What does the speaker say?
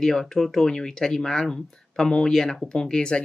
Watoto wenye uhitaji maalum pamoja na kupongeza.